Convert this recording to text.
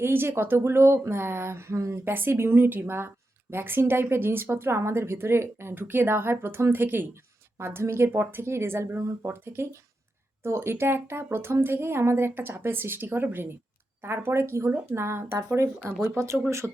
এই যে কতগুলো প্যাসিভ ইমিউনিটি বা ভ্যাকসিন টাইপের জিনিসপত্র আমাদের ভেতরে ঢুকিয়ে দেওয়া হয় প্রথম থেকেই, মাধ্যমিকের পর থেকেই, রেজাল্ট বেরোনোর পর থেকেই। তো এটা একটা প্রথম থেকেই আমাদের একটা চাপের সৃষ্টি করে ব্রেনে। তারপরে কী হলো না, তারপরে বইপত্রগুলো।